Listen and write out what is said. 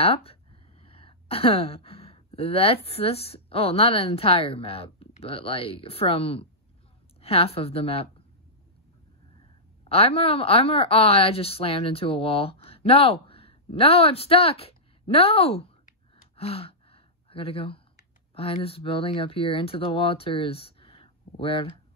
That's this. Oh, not an entire map, but like from half of the map. Oh, I just slammed into a wall. No! No, I'm stuck! No! I gotta go behind this building up here into the waters. Where?